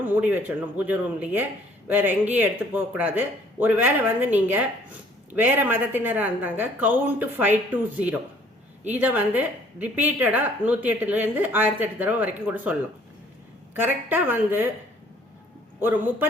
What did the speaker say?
மூடி வச்சிடணும் பூஜை ரூம்லேயே, வேறு எங்கேயும் எடுத்து போகக்கூடாது. ஒரு வேளை வந்து நீங்கள் வேறு மதத்தினராக இருந்தாங்க, கவுண்ட் 5 to 0 இதை வந்து ரிப்பீட்டடாக 108லேருந்து 1008 தடவை வரைக்கும் கூட சொல்லலாம். கரெக்டாக வந்து ஒரு 30.